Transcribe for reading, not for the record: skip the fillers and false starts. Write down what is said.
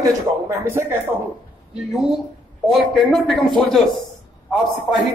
दे चुका हूं। मैं हमेशा कहता हूं कि you all can not become soldiers, आप सिपाही।